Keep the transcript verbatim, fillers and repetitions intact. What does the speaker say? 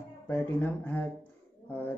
Platinum है।